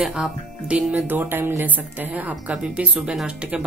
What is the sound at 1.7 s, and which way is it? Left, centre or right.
Speech, right.